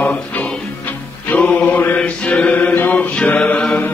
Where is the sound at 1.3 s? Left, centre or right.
Left.